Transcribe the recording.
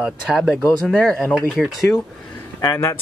tab that goes in there, and over here too. And that